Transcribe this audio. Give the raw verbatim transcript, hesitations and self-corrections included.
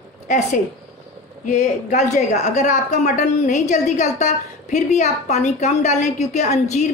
ऐसे ये गल जाएगा। अगर आपका मटन नहीं जल्दी गलता फिर भी आप पानी कम डालें, क्योंकि अंजीर।